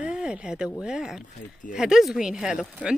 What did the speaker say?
هذا واعر، هذا زوين هذا.